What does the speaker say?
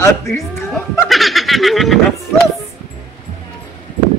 Artista.